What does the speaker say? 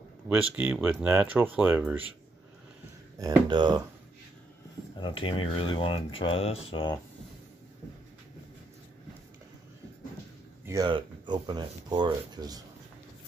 Whiskey with natural flavors. And I know Timmy really wanted to try this, so you gotta open it and pour it, because.